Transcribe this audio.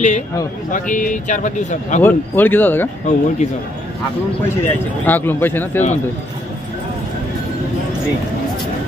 हो. बाकी 4-5 दिवसात. ओळखीचा होता का? हो, ओळखीचा. आकलून पैसे द्यायचे. आकलून पैसे ना, तेच म्हणतोय.